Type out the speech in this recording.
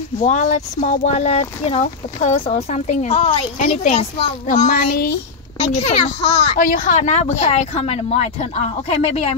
Wallet, small wallet, you know, the purse or something, and Oh, anything. The money. I kind of hot. Oh, you hot now? Because I come in the mall, I turn off. Okay, maybe I.